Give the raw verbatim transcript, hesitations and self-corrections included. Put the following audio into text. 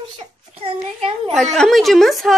Bak amacımız.